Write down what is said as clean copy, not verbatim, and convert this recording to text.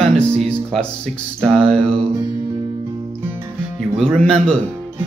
Fantasies classic style. You will remember.